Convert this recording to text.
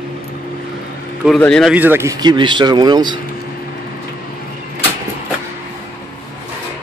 Kurde, nienawidzę takich kibli, szczerze mówiąc.